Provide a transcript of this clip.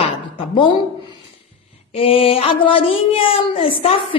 Tá bom? A Glorinha está fria.